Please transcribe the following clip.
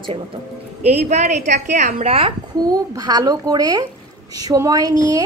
মতো। এইবার এটাকে আমরা খুব ভালো করে সময় নিয়ে।